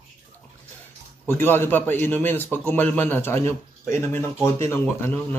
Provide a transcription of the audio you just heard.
Huwag nyo agad papainumin. Tapos pag kumalma na, tsaka nyo painumin ng konti ng ano,